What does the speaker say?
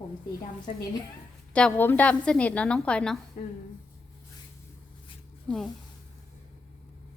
ผมสีดำสนิท จากผมดำสนิทเนาะน้องพลอยเนาะ อืม นี่